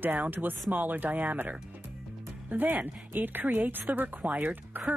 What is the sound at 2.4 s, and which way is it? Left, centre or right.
Speech, right.